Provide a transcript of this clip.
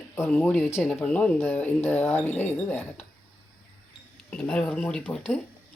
ஒரு மூடி வச்சு என்ன பண்ணணும், இந்த ஆவியில் இது வேகட்டும். இந்த மாதிரி ஒரு மூடி போட்டு.